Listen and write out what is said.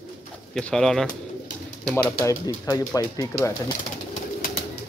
ये सारा ना ये हमारा पाइप लीक था, ये पाइप ठीक करवाया था जी।